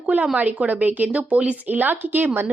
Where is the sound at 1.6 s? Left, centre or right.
Right.